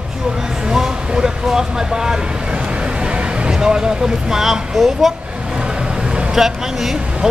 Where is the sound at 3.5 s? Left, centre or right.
Centre.